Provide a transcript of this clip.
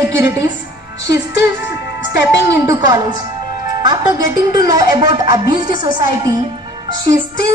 Insecurities, she still stepping into college. After getting to know about abused society, she still